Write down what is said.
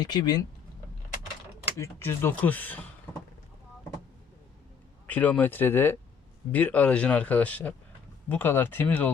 2309 kilometrede bir aracın arkadaşlar bu kadar temiz.